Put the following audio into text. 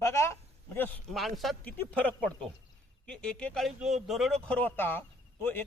बघा, म्हणजे माणसात किती फरक पडतो की एकेकाळी जो दरोडेखोर होता तो.